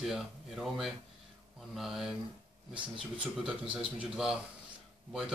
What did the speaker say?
I Rome. Mislim da će biti super utakmica između dva.